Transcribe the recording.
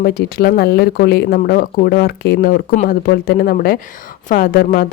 പറ്റിയിട്ടുള്ള നല്ലൊരു കൊളീഗ്, നമ്മുടെ കൂടെ വർക്ക് ചെയ്യുന്നവർക്കും അതുപോലെ തന്നെ നമ്മുടെ ഫാദർ, മദർ.